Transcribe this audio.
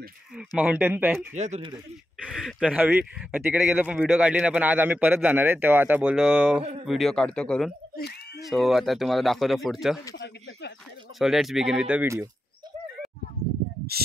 Mountain pan. तर हवी मग तिकडे गेलो पण व्हिडिओ काढली नाही, पण आज आम्ही परत जाणार आहे, तेव्हा आता बोललो व्हिडिओ काढतो करून. सो आता तुम्हाला दाखवतो पुढचं. So let's begin with the video.